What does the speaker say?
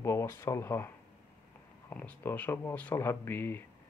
بوصلها 15، بوصلها.